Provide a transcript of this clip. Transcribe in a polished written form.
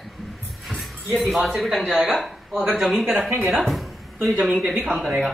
ये दीवार से भी टंग जाएगा और अगर जमीन पे रखेंगे ना तो ये जमीन पे भी काम करेगा।